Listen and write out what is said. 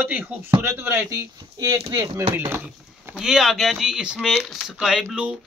बहुत ही खूबसूरत वैरायटी एक रेट में मिलेगी। ये आ गया जी इसमें स्काई ब्लू।